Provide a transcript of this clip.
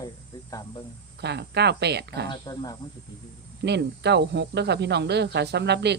ติดตามเบิ่ง ค่ะ98ค่ะ แต่ว่าส่วนมากมันสิไปอยู่ เน้น96เด้อค่ะพี่น้องเด้อค่ะสำหรับเลข